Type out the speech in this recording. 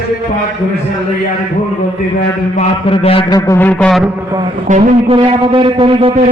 পাঠ করেছে আল্লাহ, ইয়ার ভুল গলতি তুমি মাফ করে দয়া করে কবুল কর। কবুল করে আমাদের তরিকতের।